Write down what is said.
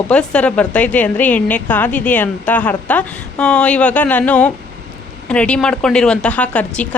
Bubbles ಥರ ಬರ್ತಾಯಿದೆ ಅಂದರೆ ಎಣ್ಣೆ ಕಾದಿದೆ ಅಂತ ಅರ್ಥ. ಇವಾಗ ನಾನು ರೆಡಿ ಮಾಡ್ಕೊಂಡಿರುವಂತಹ ಕರ್ಜಿಕಾಯಿ.